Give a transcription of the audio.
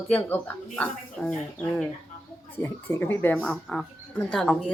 เที่ยงก็ เออเออ เสียงกับพี่แบมเอาเอา มันทำอย่างนี้